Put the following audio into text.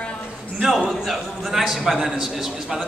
No, the nice thing by then is by the